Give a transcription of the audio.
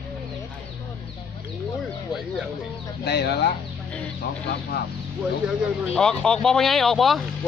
โอ้ย กล้วยอีหยังนี่ ได้แล้วละ สองสามภาพ กล้วยอีหยังยัง ออกบ่พ่อใหญ่ ออกบ่